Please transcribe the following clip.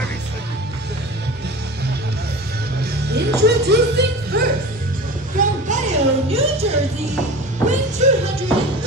Introducing first, from Bayonne, New Jersey, with 200.